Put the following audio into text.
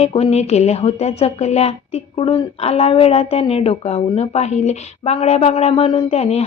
कोणी केल्या होत्या चकल्या. तिकडून आला वेडा, त्याने डोकावून पाहिले. बांगड्या बांगड्या म्हणून त्याने.